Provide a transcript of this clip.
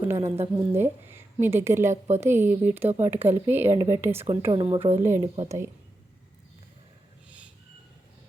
అంతకుముందే. మీ దగ్గర లేకపోతే వీటితో పాటు కలిపి ఎండబెట్టేసుకుంటే 2-3 రోజులు ఎండిపోతాయి.